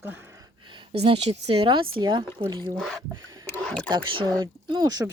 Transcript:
Значить, цей раз я полью. Так що, ну, щоб.